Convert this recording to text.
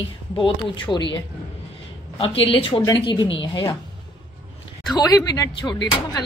बहुत ऊंच हो रही है, अकेले छोड़ने की भी नहीं है या। 2 ही मिनट छोड़ी थी, मैं।